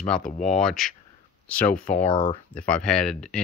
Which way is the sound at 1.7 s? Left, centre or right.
Left.